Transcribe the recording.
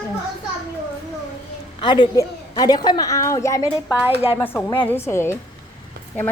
โทรศัพท์อยู่หนู อ่ะเดี๋ยวค่อยมาเอา ยายไม่ได้ไป ยายมาส่งแม่เฉยๆ ยายมา